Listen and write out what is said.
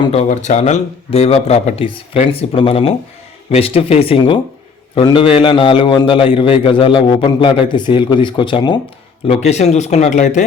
To our channel Deva Properties. Friends, ఇప్పుడు మనము west facing 2420 గజాల ఓపెన్ ప్లాట్ అయితే సేల్కు తీసుకొచ్చాము. లొకేషన్ చూసుకున్నట్లయితే.